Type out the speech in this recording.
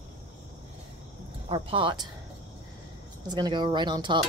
Our pot is going to go right on top.